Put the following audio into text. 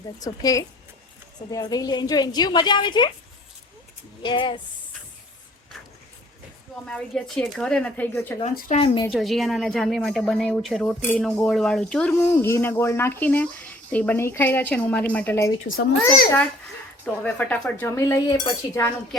That's okay. So they are really enjoying. જીવ, મજા આવે છે? યસ. તો અમે આવી ગયા છીએ ઘરે ને થઈ ગયો છે લંચ ટાઈમ. મેં જો જીયાના અને જાનવી માટે બનાવ્યું છે રોટલીનું ગોળવાળું ચૂરમું, ઘીને ગોળ નાખીને. તો એ બંને ખાઈ રહ્યા છે અને હું મારી માટે લાવી છું સમોસા ચાટ. તો હવે ફટાફટ જમી લઈએ, પછી જાનું.